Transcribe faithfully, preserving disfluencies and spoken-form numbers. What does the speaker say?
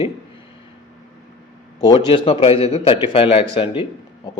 Coat చేసిన price అయితే thirty five lakhs అండి. ఒక.